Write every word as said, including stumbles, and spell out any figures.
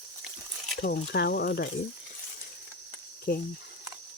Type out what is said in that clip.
ทองขาวเอาได้ แข็ง